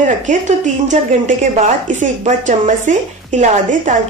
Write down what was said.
रखें तो 3-4 घंटे के बाद इसे एक बार चम्मच से हिला दे ताकि।